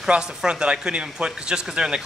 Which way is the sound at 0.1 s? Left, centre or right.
Centre.